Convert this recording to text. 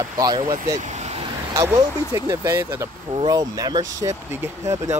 Bother with it. I will be taking advantage of the pro membership to get up and